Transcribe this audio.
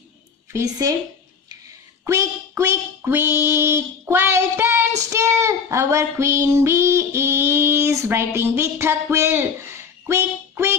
फिर से, Quick, quick, quick, quiet and still, our queen bee is writing with a quill. Quick, quick.